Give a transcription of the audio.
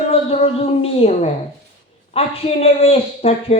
Зрозуміле, а чи не вистачить?